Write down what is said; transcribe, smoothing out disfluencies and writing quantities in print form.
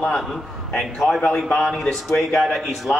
Martin, and Kai Valley Barney, the square gator, is last.